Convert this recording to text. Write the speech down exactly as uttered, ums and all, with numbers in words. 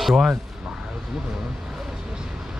九万。妈呀，怎么可能？